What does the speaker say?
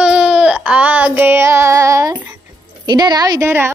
आ गया। इधर आओ, इधर आओ।